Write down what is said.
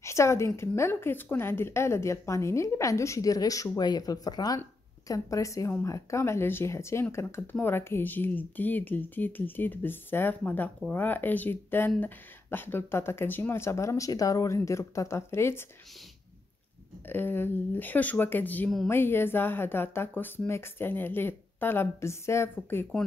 حتى غادي نكمل. وكتكون عندي الاله ديال بانيني، اللي ما عندوش يدير غير شوية في الفران، كنبريسيهم هكا على الجهتين وكنقدموا، راه كيجي لذيذ لذيذ لذيذ بزاف، مذاقه رائع جدا. لاحظوا البطاطا كتجي معتبره، ماشي ضروري نديروا بطاطا فريت. الحشوه كتجي مميزة. هذا tacos mixte يعني عليه طلب بزاف وكيكون.